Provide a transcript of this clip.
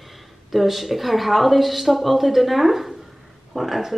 Dus ik herhaal deze stap altijd daarna. Gewoon even.